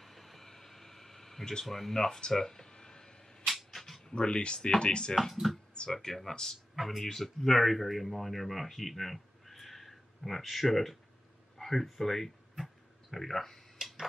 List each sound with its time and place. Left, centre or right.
0.0 s air conditioning: centre
1.7 s speech: centre
3.4 s cat: centre
4.1 s speech: left
5.1 s speech: centre
6.7 s a sound: centre
7.0 s speech: centre